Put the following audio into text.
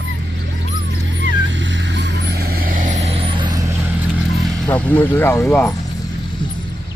เรามือเราหรือเปล่า?